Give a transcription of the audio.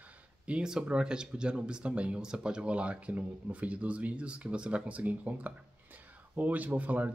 E sobre o arquétipo de Anubis também, você pode rolar aqui no feed dos vídeos que você vai conseguir encontrar. Hoje vou falar